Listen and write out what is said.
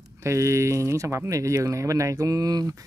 Thì những sản phẩm này vườn này bên đây cũng.